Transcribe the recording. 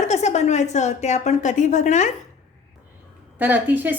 कसं बनवायचं ते आपण कधी बघणार? तर अतिशय.